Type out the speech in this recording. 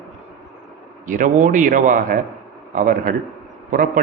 இரவோடு இரவாக அவர்கள் புறப்பட்டு.